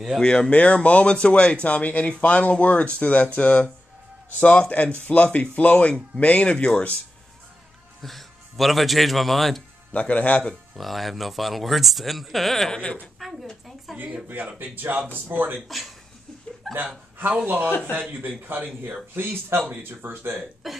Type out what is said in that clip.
We are mere moments away, Tommy. Any final words to that soft and fluffy, flowing mane of yours? What if I change my mind? Not going to happen. Well, I have no final words then. How are you? I'm good, thanks. How are you? We got a big job this morning. Now, how long have you been cutting hair? Please tell me it's your first day.